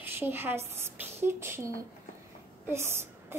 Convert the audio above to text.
She has this peachy, this